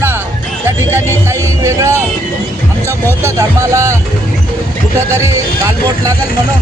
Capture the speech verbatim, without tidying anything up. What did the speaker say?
त्या ठिकाणी काही वेगळं आमच्या बौद्ध धर्माला कुठंतरी गालबोट लागेल म्हणून.